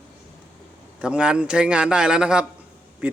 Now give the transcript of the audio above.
ทำงานใช้งานได้แล้วนะครับ